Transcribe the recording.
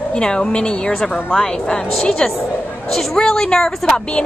Many years of her life. She's really nervous about being